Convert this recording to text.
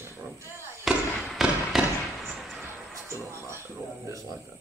Still don't dislike that.